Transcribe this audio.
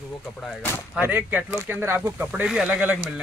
वो कपड़ा आएगा। हर एक कैटलॉग के अंदर आपको कपड़े भी अलग अलग मिलने।